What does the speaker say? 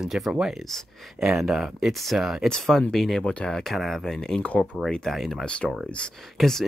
In different ways. And it's fun being able to kind of incorporate that into my stories, because